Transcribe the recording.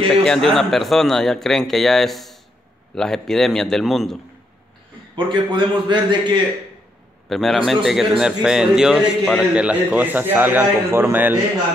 Pequean de una persona, ya creen que ya es las epidemias del mundo. Porque podemos ver de que primeramente hay que tener fe en Dios para que las cosas salgan conforme Él.